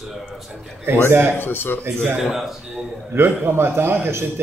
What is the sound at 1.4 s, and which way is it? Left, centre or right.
Speech, left.